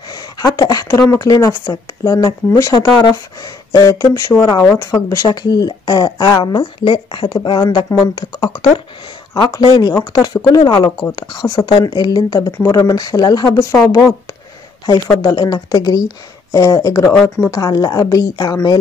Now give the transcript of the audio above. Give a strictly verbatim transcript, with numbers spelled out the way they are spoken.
حتى احترامك لنفسك، لأنك مش هتعرف تمشي ورا عواطفك بشكل أعمى، لا هتبقى عندك منطق أكتر، عقلاني أكتر في كل العلاقات، خاصة اللي انت بتمر من خلالها بصعوبات. هيفضل انك تجري إجراءات متعلقة بأعمال.